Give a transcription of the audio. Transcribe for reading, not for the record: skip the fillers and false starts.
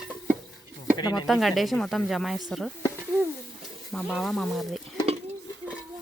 ఇట్లా మొత్తం గడ్డేసి మొత్తం జమ చేస్తారు మా బావ, మా మరిది.